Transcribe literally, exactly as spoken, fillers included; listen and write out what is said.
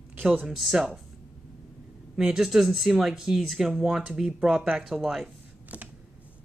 killed himself. I mean, it just doesn't seem like he's gonna want to be brought back to life.